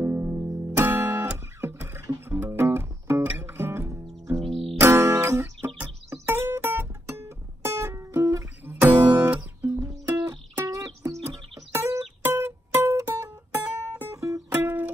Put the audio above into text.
(no speech)